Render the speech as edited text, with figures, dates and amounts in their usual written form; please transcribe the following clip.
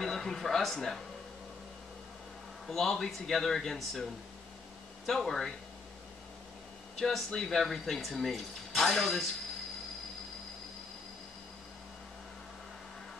Looking for us now. We'll all be together again soon. Don't worry. Just leave everything to me. I know this.